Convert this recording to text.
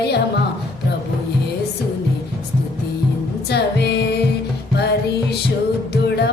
హృదయమా ప్రభు యేసుని స్తుతించవే. పరిశుద్ధుడ.